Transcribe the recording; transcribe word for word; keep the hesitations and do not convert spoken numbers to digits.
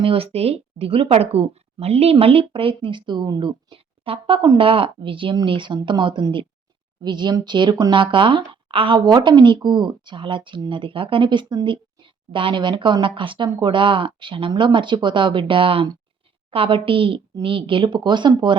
వస్తే దిగులు పడకు, మళ్ళీ మళ్ళీ ప్రయత్నిస్తూ ఉండు. తప్పకుండా విజయం నీ సొంతమవుతుంది. విజయం చేరుకున్నాక ఆ ఓటమి నీకు చాలా చిన్నదిగా కనిపిస్తుంది. దాని వెనుక ఉన్న కష్టం కూడా క్షణంలో మర్చిపోతావు బిడ్డా. కాబట్టి నీ గెలుపు కోసం పోరా.